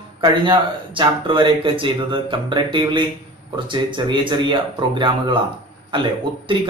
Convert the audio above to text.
കഴിഞ്ഞ ചാപ്റ്റർ വരെയൊക്കെ ചെയ്തത് കമ്പാരിറ്റീവ്ലി കുറച്ച് ചെറിയ ചെറിയ പ്രോഗ്രാമുകളാണ് അല്ലെ? ഒത്തിരി.